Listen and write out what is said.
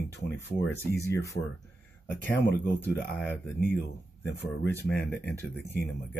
24, it's easier for a camel to go through the eye of the needle than for a rich man to enter the kingdom of God.